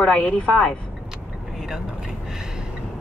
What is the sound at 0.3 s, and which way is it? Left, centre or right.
Speech, centre.